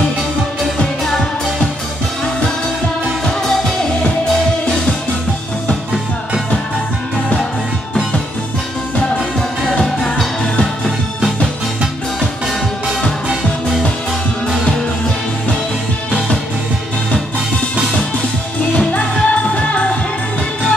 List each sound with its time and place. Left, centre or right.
9.8 s music: centre
18.7 s music: left